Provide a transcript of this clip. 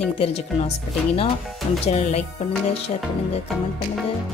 நீங்கள் தெரிஞ்சுக்கணும்னு ஆசைப்பட்டீங்கன்னா நம்ம சேனலை லைக் பண்ணுங்கள், ஷேர் பண்ணுங்கள், கமெண்ட் பண்ணுங்கள்.